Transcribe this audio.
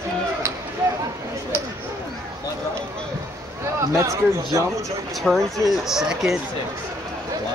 Metzger jumped, turned to second.